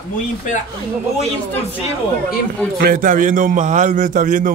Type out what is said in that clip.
Muy impulsivo. Impulsivo. Me está viendo mal, me está viendo.